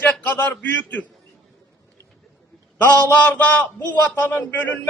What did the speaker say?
Kadar büyüktür. Dağlarda bu vatanın bölünme